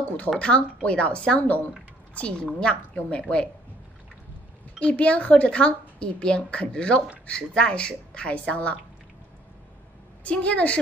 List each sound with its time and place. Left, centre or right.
0.4 s a woman's voice: left
4.7 s speech: left
10.2 s speech: left